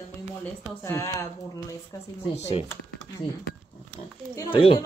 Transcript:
Muy molesta, o sea, burlesca, así muy feo. Sí. Sí. ¿Te ayudo?